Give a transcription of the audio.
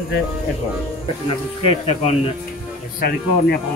E buono. Questa è una bruschetta con salicornia,